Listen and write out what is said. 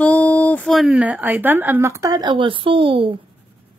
صوف. أيضا المقطع الأول صو.